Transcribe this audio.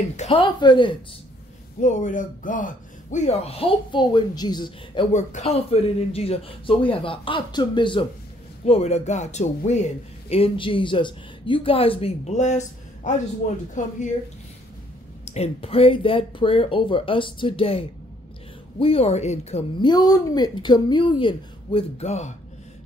In confidence. Glory to God. We are hopeful in Jesus and we're confident in Jesus. So we have an optimism, glory to God, to win in Jesus. You guys be blessed. I just wanted to come here and pray that prayer over us today. We are in communion with God.